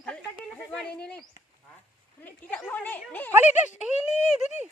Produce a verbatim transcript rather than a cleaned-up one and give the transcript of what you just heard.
Hali das, hili, didi.